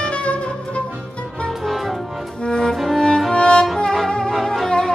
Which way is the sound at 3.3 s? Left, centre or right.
Centre.